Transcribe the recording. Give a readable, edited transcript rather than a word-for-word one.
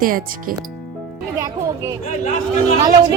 আজকে। দেখো ওকে, নাহলে।